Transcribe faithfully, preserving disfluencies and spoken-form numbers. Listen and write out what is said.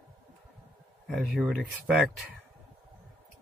As you would expect.